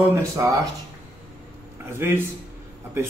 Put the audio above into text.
Nessa haste. Às vezes a pessoa